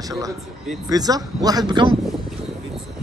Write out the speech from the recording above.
شاء الله. بيتزا واحد بكم؟